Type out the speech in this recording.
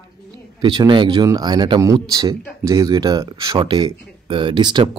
পেছনে একজন আয়নাটা মুছছে, যেহেতু এটা শটে ডিস্টার্ব।